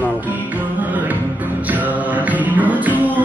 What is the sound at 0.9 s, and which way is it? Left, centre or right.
Music, right.